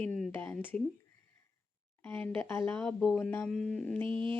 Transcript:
In dancing. And అలా బోనంని.